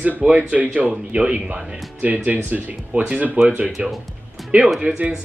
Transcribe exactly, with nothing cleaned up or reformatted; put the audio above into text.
实不会追究你有隐瞒欸，这这件事情，我其实不会追究，因为我觉得这件事。